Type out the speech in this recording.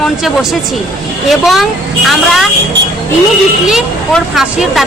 মঞ্চে বসেছি এবং আমরা ইমিডিয়েটলি ওর ফাঁসির দাবি।